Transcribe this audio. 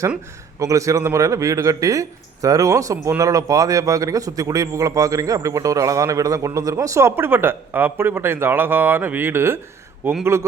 உங்களுக்கு சிறந்த முறையில் வீடு கட்டி தருவோம். ஸோ முன்னால் உள்ள பாதையை பார்க்குறீங்க, சுற்றி குடியிருப்புகளை பார்க்குறீங்க. அப்படிப்பட்ட ஒரு அழகான வீடு தான் கொண்டு வந்திருக்கோம். ஸோ அப்படிப்பட்ட இந்த அழகான வீடு உங்களுக்கு.